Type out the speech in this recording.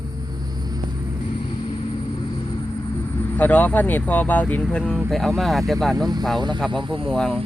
ข้าวดอพันธุ์นี่พอเบาดินเพิ่นไปเอามาแต่บ้านโนนเขานะครับอำเภอเมือง